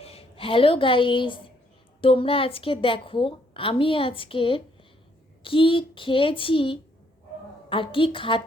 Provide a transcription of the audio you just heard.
Hello guys, তোমরা আজকে দেখো আমি আজকে কি খেয়েছি আর কি।